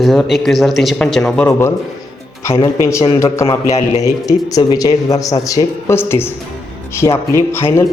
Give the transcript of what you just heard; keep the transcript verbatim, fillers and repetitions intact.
हजार एकवीस हजार तीनशे पंच्याण्णव बरोबर. फायनल पेन्शन रक्कम आपली आलेली आहे ती चव्वेचाळीस हजार सातशे पस्तीस. ही आपली फायनल.